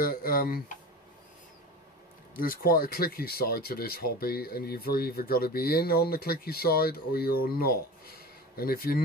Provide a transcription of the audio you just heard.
There's quite a cliquey side to this hobby, and you've either got to be in on the cliquey side or you're not. And if you're